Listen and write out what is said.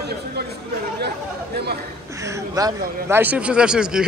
Najszybszy ze wszystkich.